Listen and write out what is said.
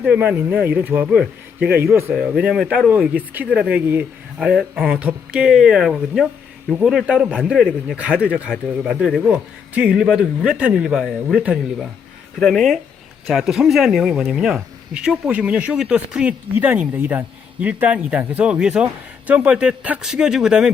들만 있는 이런 조합을 얘가 이루었어요. 왜냐하면 따로 이게 skid라든가 이게 아래, 덮개라고 하거든요. 요거를 따로 만들어야 되거든요. 가드죠, 가드. 만들어야 되고, 뒤에 wheelie bar도 우레탄 wheelie bar예요. 우레탄 wheelie bar. 그 다음에, 자, 또 섬세한 내용이 뭐냐면요. 이 쇼 보시면요. 쇼이 또 스프링이 2단입니다. 2단. 1단, 2단. 그래서 위에서 점프할 때 탁 숙여주고, 그 다음에